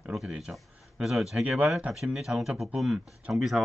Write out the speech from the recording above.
이렇게 되죠. 그래서 재개발, 답십리, 자동차 부품 정비 사업.